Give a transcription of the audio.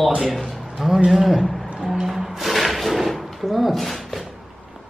Here. Oh yeah. Oh yeah. Look at that.